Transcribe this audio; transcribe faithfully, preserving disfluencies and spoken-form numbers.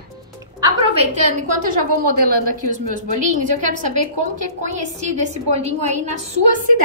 Aproveitando, enquanto eu já vou modelando aqui os meus bolinhos, eu quero saber como que é conhecido esse bolinho aí na sua cidade.